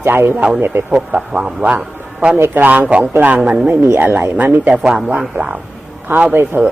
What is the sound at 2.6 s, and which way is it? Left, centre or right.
Speech, right.